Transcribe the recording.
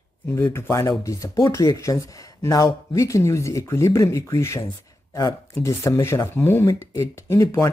In order to find out the support reactions, now we can use the equilibrium equations, the summation of moment at any point.